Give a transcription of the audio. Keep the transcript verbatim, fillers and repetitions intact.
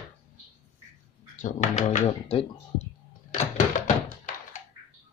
ចុះខ្ញុំរកយកបន្តិច។